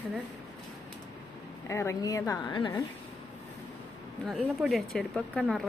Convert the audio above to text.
അങ്ങനെ ഇറങ്ങിയതാണ്. നല്ല പൊടിയാണ്, ചെരുപ്പൊക്കെ.